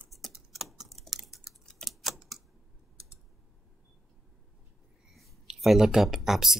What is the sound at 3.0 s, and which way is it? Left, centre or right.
Typing, left.